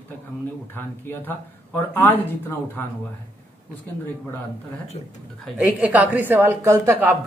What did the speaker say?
तक हमने उठान किया था और आज जितना उठान हुआ है उसके अंदर एक बड़ा अंतर है दिखाई। एक आखिरी सवाल, कल तक आप।